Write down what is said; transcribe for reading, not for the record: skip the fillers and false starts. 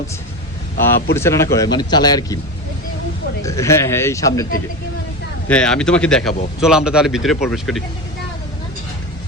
পরিচালনা করে, মানে চালায় আর কি। হ্যাঁ হ্যাঁ, এই সামনের দিকে। হ্যাঁ, আমি তোমাকে দেখাবো। চলো আমরা তাহলে ভিতরে প্রবেশ করি।